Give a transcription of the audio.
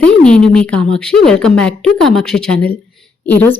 నేను మీ Kamakshi. Welcome back to Kamakshi channel. ఈరోజు